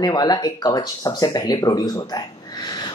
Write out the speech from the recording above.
वाला एक कवच सबसे पहले प्रोड्यूस होता है।